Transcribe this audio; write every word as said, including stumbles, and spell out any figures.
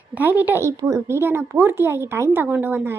ದಯವಿಟ್ಟು ಈ ಪೂ ವಿಡಿಯೋನ ಪೂರ್ತಿಯಾಗಿ ಟೈಮ್ ತಗೊಂಡು ಒಂದು.